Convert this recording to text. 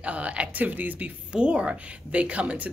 activities before they come into